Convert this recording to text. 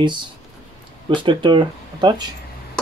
Is restrictor attached.